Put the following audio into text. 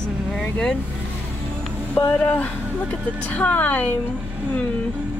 Very good. But look at the time.